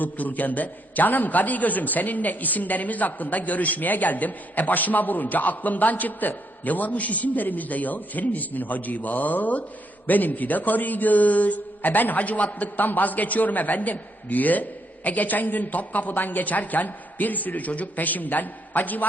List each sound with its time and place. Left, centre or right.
0.0 s a man's voice: left